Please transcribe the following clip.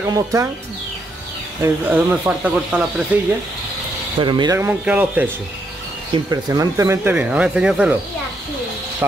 Cómo están. Me falta cortar las presillas, pero mira cómo han quedado los techos. Impresionantemente bien. A ver, enséñaselo.